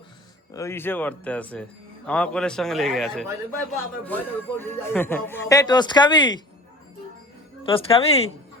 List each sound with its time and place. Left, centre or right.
0.5 s a man's voice: centre
7.6 s speech: centre